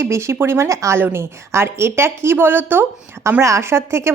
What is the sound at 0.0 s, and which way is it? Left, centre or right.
Speech, right.